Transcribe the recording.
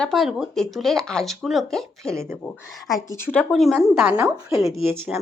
পারবো তেঁতুলের আঁশগুলোকে ফেলে দেবো, আর কিছুটা পরিমাণ দানাও ফেলে দিয়েছিলাম।